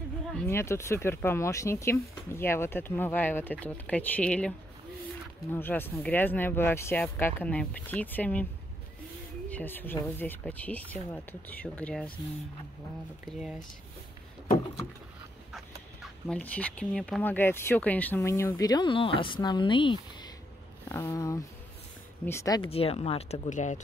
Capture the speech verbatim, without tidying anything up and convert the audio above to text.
У меня тут супер помощники. Я вот отмываю вот эту вот качелю. Она ужасно грязная была, вся обкаканная птицами. Сейчас уже вот здесь почистила, а тут еще грязная. Вот грязь. Мальчишки мне помогают. Все, конечно, мы не уберем, но основные а, места, где Марта гуляет.